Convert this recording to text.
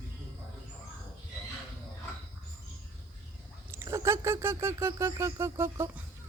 ก๊กก๊กก๊กก๊กก๊กก๊กก๊กก๊ก